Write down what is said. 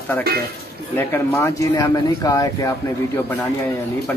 रखे। लेकिन माँ जी ने हमें नहीं कहा है कि आपने वीडियो बनानी है या नहीं।